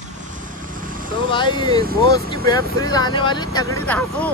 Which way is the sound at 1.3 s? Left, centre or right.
Centre.